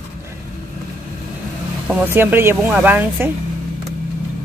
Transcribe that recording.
Como siempre llevo un avance.